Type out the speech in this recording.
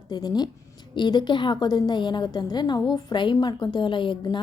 ಹಾಕ್ತಿದ್ದೀನಿ. ಇದಕ್ಕೆ ಹಾಕೋದ್ರಿಂದ ಏನಾಗುತ್ತೆ ಅಂದರೆ, ನಾವು ಫ್ರೈ ಮಾಡ್ಕೊತೀವಲ್ಲ ಎಗ್ನ.